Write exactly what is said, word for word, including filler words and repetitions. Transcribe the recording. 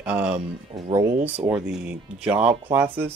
um, roles or the job classes.